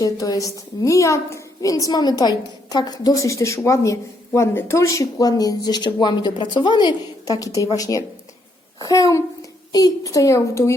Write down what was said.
To jest Nia, więc mamy tutaj tak dosyć też ładny torsik, ładnie ze szczegółami dopracowany, taki tutaj właśnie hełm i tutaj tą.